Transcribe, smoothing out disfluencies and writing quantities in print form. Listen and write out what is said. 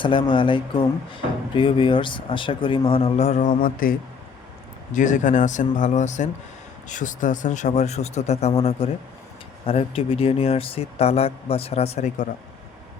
আসসালামু আলাইকুম প্রিয় ভিউয়ার্স, আশা করি মহান আল্লাহর রহমতে যে যেখানে আছেন ভালো আছেন, সুস্থ আছেন। সবার সুস্থতা কামনা করে আরও একটি ভিডিও নিয়ে আসছি, তালাক বা ছাড়াছাড়ি করা।